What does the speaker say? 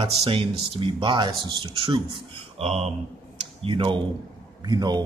Saying this to be biased, it's the truth. You know,